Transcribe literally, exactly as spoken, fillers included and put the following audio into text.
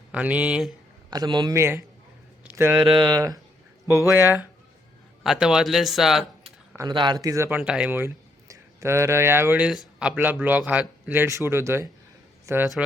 आणि आता मम्मी आहे. तर अं, बघूया, आता वाजले सात आणि आता आरतीचा पण टाईम होईल. तर यावेळेस आपला ब्लॉग हा लेट शूट होतो आहे, तर थोडं.